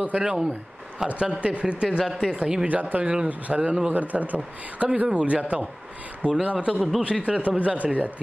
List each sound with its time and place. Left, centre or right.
0.2 s speech: centre
1.0 s speech: right
2.7 s speech: right
3.0 s speech: right